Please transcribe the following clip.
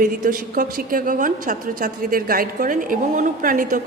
নিবেদিত শিক্ষক শিক্ষিকাগণ ছাত্রছাত্রীদের গাইড করেন এবং অনুপ্রাণিত।